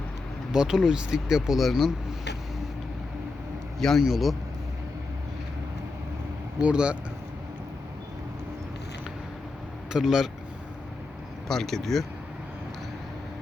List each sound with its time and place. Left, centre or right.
0.5 s speech: centre
3.8 s a man's voice: centre
6.6 s speech: centre
9.9 s speech: centre
11.4 s speech: centre